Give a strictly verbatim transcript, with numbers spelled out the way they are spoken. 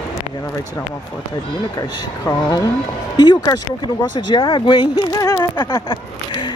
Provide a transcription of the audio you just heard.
A Helena vai tirar uma foto ali no Cascão. Ih, o Cascão que não gosta de água, hein?